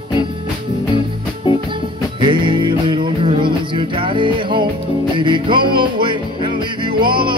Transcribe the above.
Hey, little girl, is your daddy home? Did he go away and leave you all